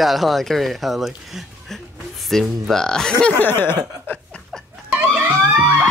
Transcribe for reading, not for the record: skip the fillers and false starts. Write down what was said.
Hold on, come here. Hold on, look. Simba.